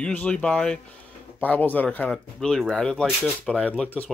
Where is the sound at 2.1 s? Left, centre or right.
Centre.